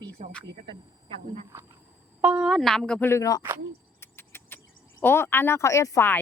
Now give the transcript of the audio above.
ปี 2 ปีแล้วก็จังนั้น ป๊าด น้ำก็ผลึกเนาะ โอ้ อันนั้นเขาเอ็ดฝาย